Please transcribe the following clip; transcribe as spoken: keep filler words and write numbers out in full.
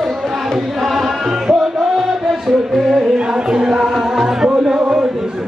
Àyìnlá olóde ṣòde, Àyìnlá olóde ṣòde.